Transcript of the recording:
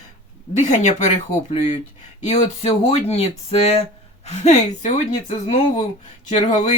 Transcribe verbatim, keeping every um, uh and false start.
Дихання перехоплюють. І от сьогодні це, сьогодні це знову черговий.